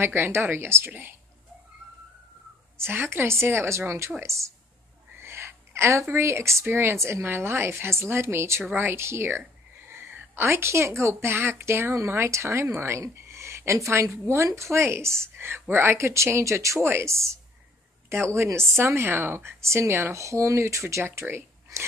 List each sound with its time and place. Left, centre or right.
0.0 s a woman's voice: right
2.8 s a woman's voice: right
5.2 s a sound: right
6.6 s a woman's voice: right